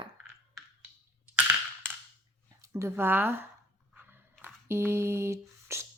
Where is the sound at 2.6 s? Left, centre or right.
Right.